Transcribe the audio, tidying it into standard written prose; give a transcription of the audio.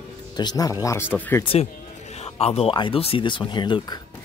There's not a lot of stuff here too. Although I do see this one here, look.